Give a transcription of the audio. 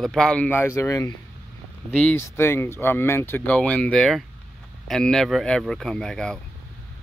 The problem lies therein. These things are meant to go in there and never ever come back out.